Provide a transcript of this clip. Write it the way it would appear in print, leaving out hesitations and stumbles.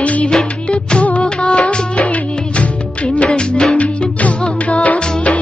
விட்டு போகாதே, இந்த நெஞ்சம் தாங்காதே.